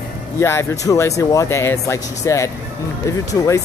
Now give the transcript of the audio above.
Yeah, if you're too lazy to water, it's like she said. If you're too lazy.